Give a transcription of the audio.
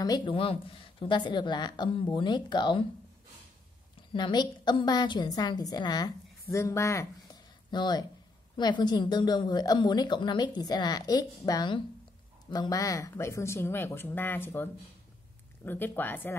5x đúng không? Chúng ta sẽ được là âm 4x cộng 5x, âm 3 chuyển sang thì sẽ là dương 3. Rồi, ngoài phương trình tương đương với âm 4x cộng 5x thì sẽ là x bằng 3. Vậy phương trình này của chúng ta chỉ có được kết quả sẽ là.